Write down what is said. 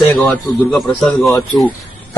కావచ్చు, దుర్గా ప్రసాద్ కావచ్చు.